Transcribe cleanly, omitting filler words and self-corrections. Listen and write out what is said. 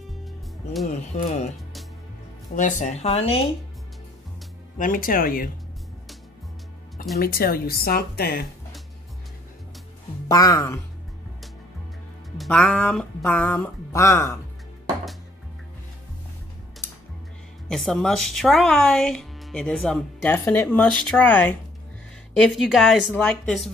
Listen, honey, let me tell you. Let me tell you something. Bomb. Bomb, bomb, bomb. It's a must try. It is a definite must try. If you guys like this